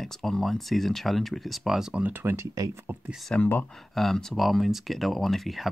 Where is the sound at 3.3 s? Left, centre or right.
Left.